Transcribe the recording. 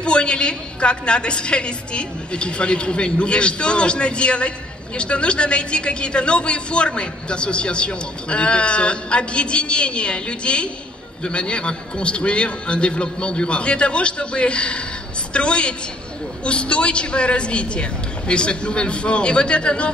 Поняли, как надо себя вести. Et qu'il fallait trouver une nouvelle И что нужно делать, и что нужно найти какие-то новые формы d'association entre les personnes объединения людей de manière à construire un développement durable. Для того, чтобы строить устойчивое развитие. Et cette nouvelle forme И вот эта новая